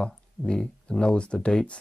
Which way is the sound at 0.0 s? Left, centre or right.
Centre.